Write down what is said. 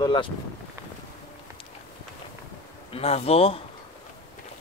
Να δω.